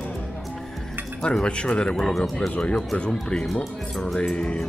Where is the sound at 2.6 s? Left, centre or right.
Centre.